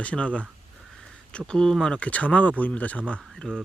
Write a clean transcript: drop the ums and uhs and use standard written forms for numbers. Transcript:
신화가 조그맣게 자마가 보입니다. 자마. 이렇게.